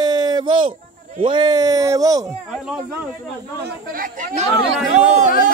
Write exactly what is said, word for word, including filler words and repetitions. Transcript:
Huevo, huevo.